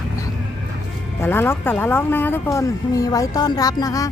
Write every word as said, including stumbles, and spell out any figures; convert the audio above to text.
แต่ละล็อกแต่ละล็อกนะคะทุกคนมีไว้ต้อนรับนะคะ